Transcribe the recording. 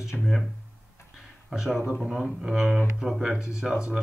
Kimi aşağıda bunun propertiesi açılır.